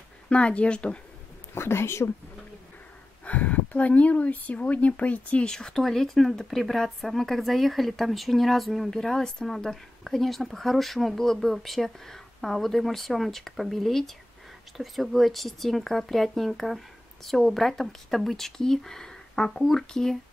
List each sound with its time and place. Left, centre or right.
0.3 s speech: centre
1.5 s speech: left
3.3 s speech: left; by 20.2 s centre